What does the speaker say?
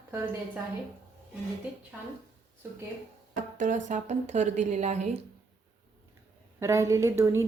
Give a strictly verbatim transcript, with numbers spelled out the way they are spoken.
थर द्यायचा आहे, म्हणजे ते छान सुकेल. पातळ असा आपण थर दिलेला आहे. राहिलेले दोन्ही.